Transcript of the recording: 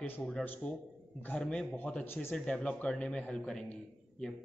Shoulders को घर में बहुत अच्छे से डेवलप करने में हेल्प करेंगी। ये।